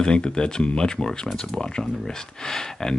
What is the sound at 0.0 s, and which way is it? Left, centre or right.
Speech, centre.